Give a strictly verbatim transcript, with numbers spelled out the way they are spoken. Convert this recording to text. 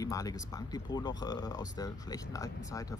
Ehemaliges Bankdepot noch äh, aus der schlechten alten Zeit.